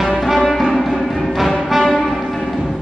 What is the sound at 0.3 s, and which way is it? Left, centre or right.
Music, centre.